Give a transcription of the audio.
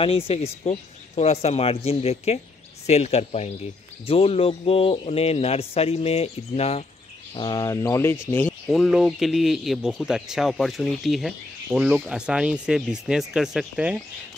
आसानी से इसको थोड़ा सा मार्जिन रख के सेल कर पाएंगे। जो लोगों ने नर्सरी में इतना नॉलेज नहीं, उन लोगों के लिए ये बहुत अच्छा अपॉर्चुनिटी है। उन लोग आसानी से बिजनेस कर सकते हैं।